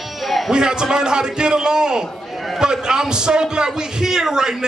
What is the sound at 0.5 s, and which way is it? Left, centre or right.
A man's voice, centre.